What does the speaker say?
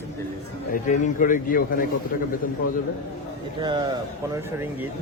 এই ট্রেনিং করে গিয়ে ওখানে কত টাকা বেতন পাওয়া যাবে? এটা 1500 রিঙ্গিত।